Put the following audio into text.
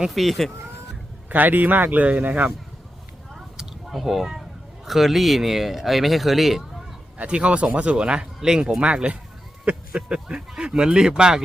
ฟรี ขายดีมากเลยนะครับ โอ้โห เคอรี่นี่ เอ้ยไม่ใช่เคอรี่ ที่เขามาส่งพัสดุนะ เร่งผมมากเลย เหมือนรีบมาก